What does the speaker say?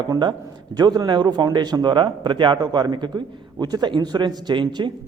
కాకుండా జ్యోతుల నెహ్రూ ఫౌండేషన్ ద్వారా ప్రతి ఆటో కార్మికుడికి ఉచిత ఇన్సూరెన్స్ చేయించి.